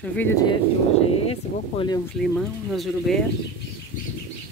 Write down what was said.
O vídeo de hoje é esse. Vou colher uns limão na jurubeba.